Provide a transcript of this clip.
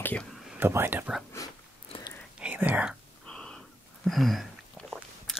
Thank you. Bye bye, Deborah. Hey there. Hmm.